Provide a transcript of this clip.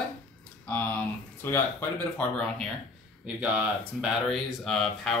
So we got quite a bit of hardware on here. We've got some batteries, power.